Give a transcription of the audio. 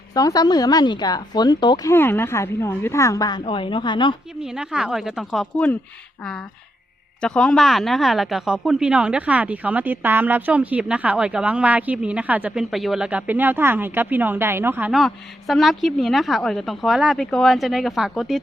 2-3 มื้อมานี่ก็ฝนตกแห้งนะคะ พี่น้องอยู่ทางบ้านอ้อยเนาะค่ะเนาะคลิปนี้นะคะอ้อยก็ต้องขอบคุณ เจ้าของบ้านนะคะ แล้วก็ขอบคุณพี่น้องด้วยค่ะที่เขามาติดตามรับชมคลิปนะคะอ้อยก็หวังว่าคลิปนี้นะคะ จะเป็นประโยชน์แล้วก็เป็นแนวทางให้กับพี่น้องได้เนาะค่ะเนาะสำหรับคลิปนี้นะคะอ้อยก็ต้องขอลาไปก่อนจะได้ก็ฝากกดติด